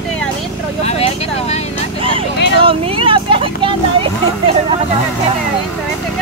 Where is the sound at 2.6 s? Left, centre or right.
Centre.